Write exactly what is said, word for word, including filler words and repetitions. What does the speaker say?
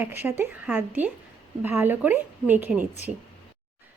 একসাথে হাত দিয়ে ভালো করে মেখে নিচ্ছি।